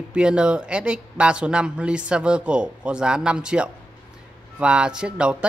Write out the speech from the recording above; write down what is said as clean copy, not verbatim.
Pioneer SX 3 số 5 Lisaver cổ có giá 5 triệu. Và chiếc đầu.